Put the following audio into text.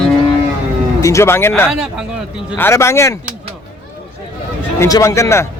300 ভাঙেন না? আরে ভাঙেন, 300 ভাঙতেন না।